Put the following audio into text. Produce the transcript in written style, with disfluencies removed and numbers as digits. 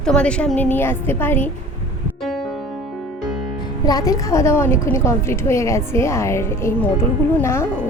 তোমাদের সামনে নিয়ে আসতে পারি। রাতের খাওয়া দাওয়া অনেকক্ষণই কমপ্লিট হয়ে গেছে। আর এই মটরগুলো না